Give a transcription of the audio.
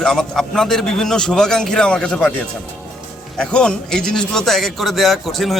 আপনাদের বিভিন্ন শুভাকাঙ্ক্ষীরা আমার কাছে পাঠিয়েছেন। এখন এই জিনিসগুলো তো এক এক করে দেওয়া কঠিন হয়ে।